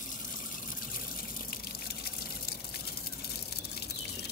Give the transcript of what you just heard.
(no speech)